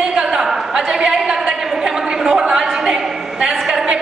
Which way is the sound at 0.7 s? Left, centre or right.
Centre.